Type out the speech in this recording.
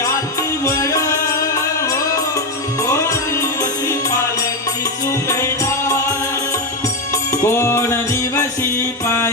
वर हो, कोण दिवसी पालखी सुभेदार. कोण दिवसी.